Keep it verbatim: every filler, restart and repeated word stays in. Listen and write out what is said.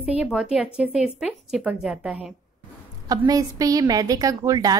ये बहुत ही अच्छे से इस पे चिपक जाता है। अब मैं इस पे ये मैदे का घोल डाल।